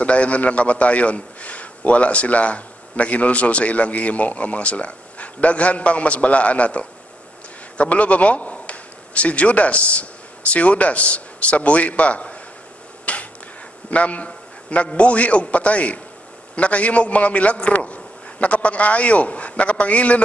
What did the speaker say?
Sa dayon na nilang kamatayon, wala sila naghinulsol sa ilang gihimo nga mga sala. Daghan pang mas balaan nato. Kabalo ba mo? Si Judas sa buhi pa, na nagbuhi og patay, nakahimog mga milagro, nakapang-ayo, nakapangilin.